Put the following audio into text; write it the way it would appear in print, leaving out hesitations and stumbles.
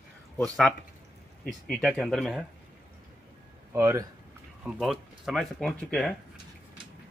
वो सांप इस ईटा के अंदर में है और हम बहुत समय से पहुंच चुके हैं।